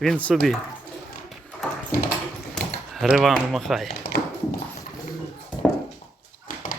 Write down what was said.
Він собі гривами махає.